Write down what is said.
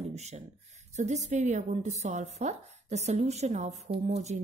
Solution. So this way we are going to solve for the solution of homogeneous.